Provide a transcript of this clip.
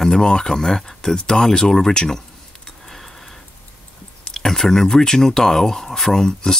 And the mark on there, that the dial is all original. And for an original dial from the